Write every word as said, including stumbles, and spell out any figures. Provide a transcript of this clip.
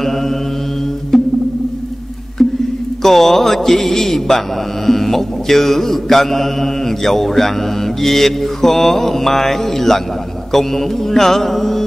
Có chỉ bằng một chữ cần, dầu rằng việc khó mãi lần cũng nên.